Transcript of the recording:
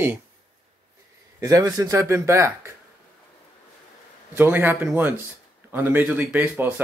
Is ever since I've been back, it's only happened once on the Major League Baseball side.